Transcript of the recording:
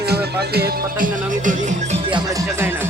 હવે પાછી એક પતંગને નવી દોરી આપણે ચગાવી નાખીએ.